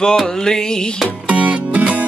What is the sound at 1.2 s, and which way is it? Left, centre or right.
Music, right.